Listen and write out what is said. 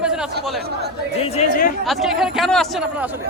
আজকে বলেন। জি জি জি। আজকে এখানে কেন আসছেন আপনারা আসলে?